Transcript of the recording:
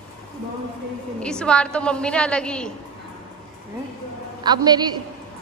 इस बार तो मम्मी ने अलग ही, अब मेरी।